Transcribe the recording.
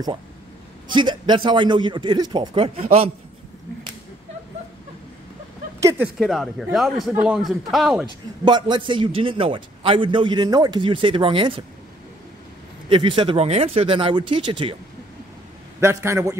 4. See, that's how I know you. It is 12. Good. Get this kid out of here. He obviously belongs in college. But let's say you didn't know it. I would know you didn't know it because you would say the wrong answer. If you said the wrong answer, then I would teach it to you. That's kind of what you